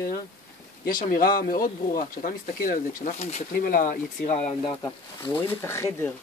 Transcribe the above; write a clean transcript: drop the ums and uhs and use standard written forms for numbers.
יש אמירה מאוד ברורה, כשאתה מסתכל על זה, כשאנחנו מסתכלים על היצירה, על האנדרטה, ורואים את החדר.